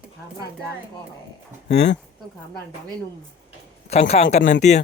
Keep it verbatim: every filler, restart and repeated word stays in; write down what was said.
ขามร้านยางก็ หือ ต้องขามร้านยางไอ้หนุ่ม ข้างๆกันนั่นเตี้ย